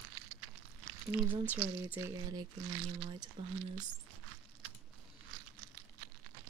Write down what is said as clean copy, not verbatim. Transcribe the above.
You don't really do ear licking anymore, to be honest.